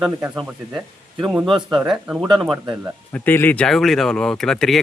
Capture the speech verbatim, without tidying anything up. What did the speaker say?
Cancel ಮಾಡಿಸಿದ್ದೆ, ತಿರುಗಿ ಮುಂದುವರಿಸ್ತವ್ರೆ. ನಾನು ಊಟನೂ ಮಾಡ್ತಾ ಇಲ್ಲ. ಮತ್ತೆ ಇಲ್ಲಿ ಜಾಗಗಳು ಇದಾವಲ್ವ, ಅವಕ್ಕೆಲ್ಲ ತೆರಿಗೆ.